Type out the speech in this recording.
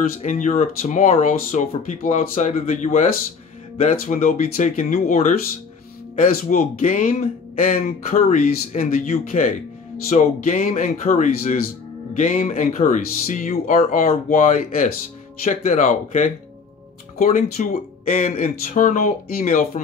In Europe tomorrow. So for people outside of the US, that's when they'll be taking new orders, as will Game and Currys in the UK. So Game and Currys is Game and Currys, Currys. Check that out, okay? According to an internal email from